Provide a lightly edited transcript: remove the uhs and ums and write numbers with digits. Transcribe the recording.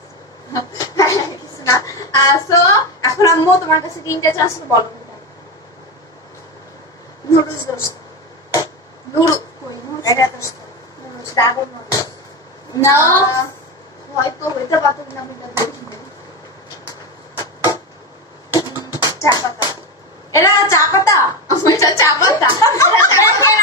কিছু না। সো এখন আম্মু তোমার কাছে তিনটা চান্স, বলো। নুডলস দোস্ত। নুডলস কই? এটা দোস্ত। Noodles dragon noodles. না। হয়তো হইতে পারতো না, আমি দেখি নাই। চা পাতা। এটা চা পাতা। এটা চা পাতা। দেখেন।